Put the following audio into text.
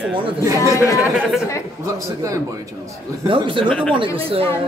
One of them. Was that Sit Down by any chance? No, it was another one. It was.